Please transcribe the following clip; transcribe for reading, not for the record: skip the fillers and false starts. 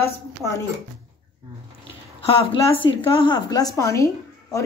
पानी, half glass सिरका, half glass पानी। और।